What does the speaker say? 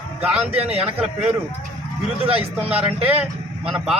గాంధీ అని వెనకల పేరు బిరుదుగా ఇస్తున్నారంటే మన.